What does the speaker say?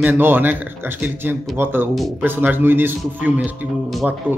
Menor, né? Acho que ele tinha por volta, o personagem no início do filme, acho que o ator,